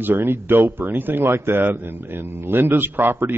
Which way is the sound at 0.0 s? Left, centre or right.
Right.